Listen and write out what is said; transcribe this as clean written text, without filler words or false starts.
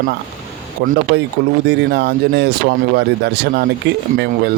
కొండపై కొలువుదీరిన ఆంజనేయ స్వామి వారి దర్శనానికి మేము.